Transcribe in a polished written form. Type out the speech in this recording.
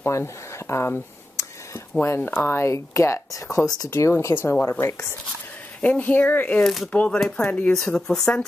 One when I get close to due in case my water breaks. In here is the bowl that I plan to use for the placenta.